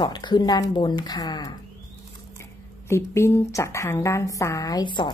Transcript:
อดขึ้นด้านบนค่ะ ริบบิ้นจากทางด้านซ้ายสอด